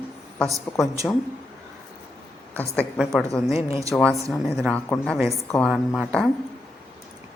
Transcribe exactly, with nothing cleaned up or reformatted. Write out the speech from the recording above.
పసుపు కొంచెం కాస్త ఎక్కువే పడుతుంది, నీచు వాసన అనేది రాకుండా వేసుకోవాలన్నమాట.